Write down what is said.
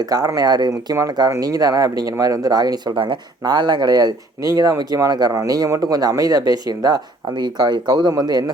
காரணம் யார்? முக்கியமான காரணம் நீங்கள் தானே அப்படிங்கிற மாதிரி வந்து ராகினி சொல்கிறாங்க. நான்லாம் கிடையாது, நீங்கள் தான் முக்கியமான காரணம். நீங்கள் மட்டும் கொஞ்சம் அமைதியாக பேசியிருந்தா அந்த கௌதம் வந்து என்ன